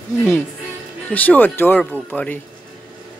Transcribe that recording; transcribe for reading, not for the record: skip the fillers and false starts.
You're so adorable, buddy.